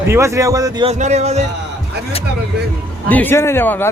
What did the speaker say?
દિવસ રહેવું હોય તો દિવસ ના રહેવા દે. દિવસે નહીં રહેવાનું.